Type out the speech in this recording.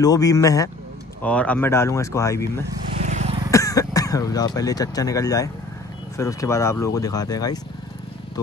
Low beam में है और अब मैं डालूंगा इसको हाई बीम में। रुक जाओ, पहले चच्चा निकल जाए फिर उसके बाद आप लोगों को दिखाते हैं गाइस। तो।